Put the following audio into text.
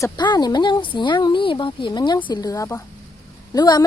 สะพานนี่มันยังสิยังมีบ่พี่มันยังสิเหลือบ่ หรือว่า